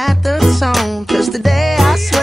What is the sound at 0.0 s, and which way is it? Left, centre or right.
Music, centre.